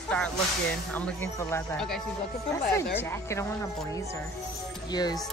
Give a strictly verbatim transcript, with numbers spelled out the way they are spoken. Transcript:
Start looking. I'm looking for leather. Okay, she's looking for leather. That's A jacket. I want a blazer. Yes.